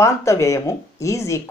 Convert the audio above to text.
స్వాంత వ్యయము is.